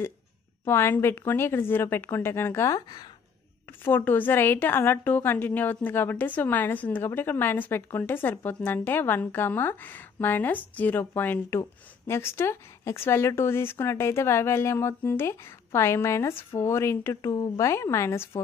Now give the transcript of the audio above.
Point పెట్టుకొని ఇక్కడ 0 పెట్టుకుంటే కనుక 4 2 జర్ 8, అలా 2 కంటిన్యూ అవుతుంది కాబట్టి, సో మైనస్ ఉంది కాబట్టి ఇక్కడ మైనస్ పెట్టుకుంటే సరిపోతుంది. అంటే 1 comma minus 0.2. Next x value 2 తీసుకున్నట్టయితే వై వాల్యూ ఏమవుతుంది? 5 minus 4 into 2 by minus 4.